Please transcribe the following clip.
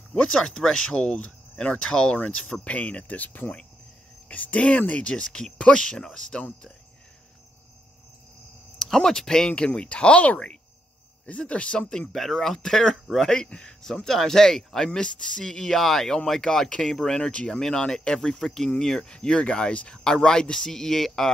What's our threshold and our tolerance for pain at this point? Because damn, they just keep pushing us, don't they? How much pain can we tolerate? Isn't there something better out there, right? Sometimes, hey, I missed CEI. Oh my God, Camber Energy. I'm in on it every freaking year, guys. I ride the CEI.